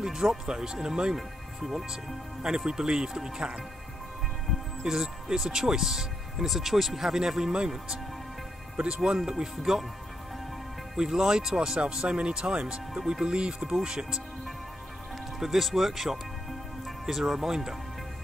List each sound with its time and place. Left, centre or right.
0.0 s speech: centre
1.1 s speech: centre
4.8 s speech: centre
9.7 s speech: centre
11.0 s speech: centre
15.3 s speech: centre